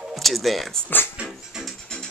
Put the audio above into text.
Just dance.